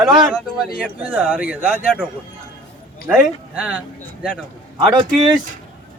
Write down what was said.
तुम्हाला 21,000 घ्या, जा द्या ठोकून. नाही. हा, द्या ठोकून. 38.